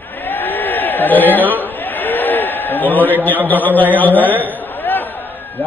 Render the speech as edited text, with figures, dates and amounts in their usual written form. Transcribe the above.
करेगा? उन्होंने क्या कहा था याद है?